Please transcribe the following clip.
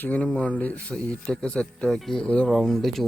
ഫിഷിങ്ങിനും വേണ്ടി സീറ്റൊക്കെ സെറ്റാക്കി ഒരു റൗണ്ട്.